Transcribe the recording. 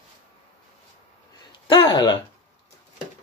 Täällä!